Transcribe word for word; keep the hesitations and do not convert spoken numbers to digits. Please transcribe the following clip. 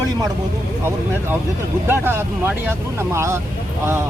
ಮಾಡ್ಬೋದು, ಅವ್ರ ಮೇಲೆ ಅವ್ರ ಜೊತೆ ಗುದ್ದಾಟ ಅದು ಮಾಡಿ ಆದರೂ ನಮ್ಮ ಆ- ಆ.